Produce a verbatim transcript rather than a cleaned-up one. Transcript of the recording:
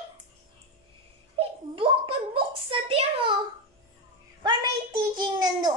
May book, pagbuksan mo. Para may teaching nandoon.